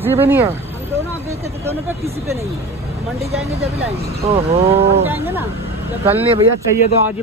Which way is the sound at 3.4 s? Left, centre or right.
Centre.